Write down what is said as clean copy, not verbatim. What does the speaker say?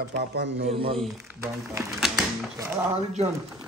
Պապան նորմալ բան կանի, ամեն ինչ։ Արա, Հարի ջան։